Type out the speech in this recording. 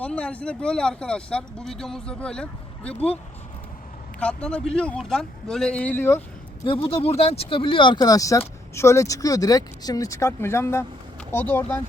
Onun haricinde böyle arkadaşlar. Bu videomuzda böyle. Ve bu katlanabiliyor buradan. Böyle eğiliyor. Ve bu da buradan çıkabiliyor arkadaşlar. Şöyle çıkıyor direkt. Şimdi çıkartmayacağım da. O da oradan.